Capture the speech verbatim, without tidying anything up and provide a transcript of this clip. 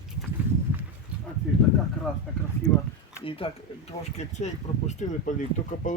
А це така красна, красива. І так трошки цей пропустили полив, тільки.